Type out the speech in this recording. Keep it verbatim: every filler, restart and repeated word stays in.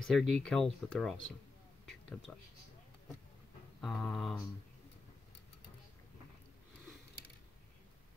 They're decals, but they're awesome. Two thumbs up. Um.